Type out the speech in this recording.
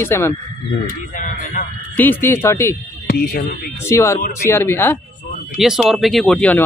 30 mm, 30 30 30 30 CRB है। ये 100 रुपये की गोटी होने।